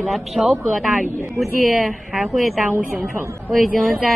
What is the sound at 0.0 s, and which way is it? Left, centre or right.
A woman's voice, centre.